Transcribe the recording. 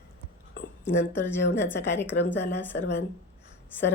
नंतर जेवणाचा कार्यक्रम झाला.